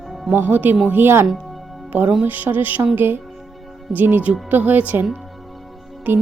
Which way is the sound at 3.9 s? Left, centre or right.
Right.